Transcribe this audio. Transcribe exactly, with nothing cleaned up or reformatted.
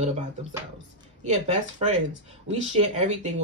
About themselves. Yeah, best friends. We share everything.